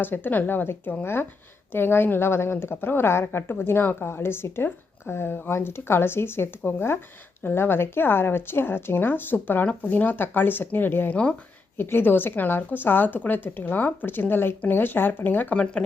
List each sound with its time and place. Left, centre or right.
0.0 s a woman's voice: left
11.1 s speech: centre
11.8 s a woman's voice: left
15.5 s speech: centre